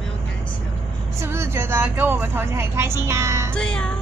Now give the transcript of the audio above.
没有感想。是不是觉得跟我们同行很开心呀？对呀。